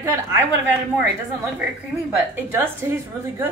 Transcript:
Good. I would have added more. It doesn't look very creamy, but it does taste really good.